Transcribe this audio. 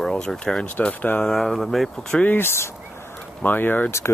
Squirrels are tearing stuff down out of the maple trees. My yard's good.